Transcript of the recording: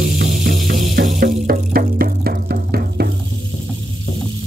(no speech)